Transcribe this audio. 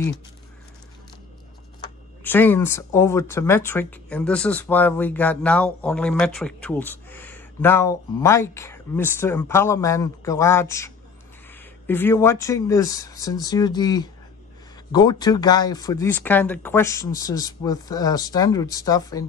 Chains over to metric, and this is why we got now only metric tools. Now, Mike, Mr. Impalaman Garage, if you're watching this, since you're the go-to guy for these kind of questions with standard stuff and